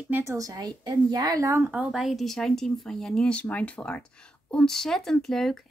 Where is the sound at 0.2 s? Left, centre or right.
Right.